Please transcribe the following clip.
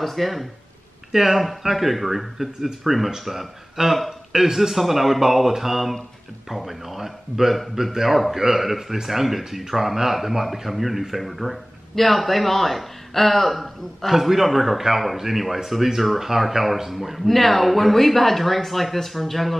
Was good. Yeah, I could agree. It's pretty much that. Is this something I would buy all the time? Probably not. But they are good. If they sound good to you, try them out. They might become your new favorite drink. Yeah, they might. Because we don't drink our calories anyway, so these are higher calories than we No, when we buy drinks like this from Jungle